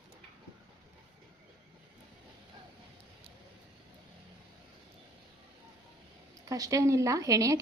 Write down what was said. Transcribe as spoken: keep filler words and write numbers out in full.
ಕಷ್ಟ ಏನಿಲ್ಲ, ಹೆಣೆಯಕ್ಕೆ.